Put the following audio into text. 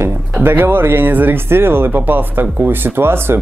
Договор я не зарегистрировал и попал в такую ситуацию.